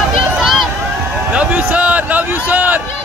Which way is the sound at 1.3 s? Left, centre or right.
Centre.